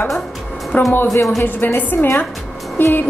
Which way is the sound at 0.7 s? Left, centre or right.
Left.